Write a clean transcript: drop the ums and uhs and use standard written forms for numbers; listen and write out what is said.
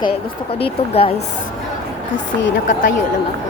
Kaya gusto ko dito, guys. Kasi nakatayo lang ako.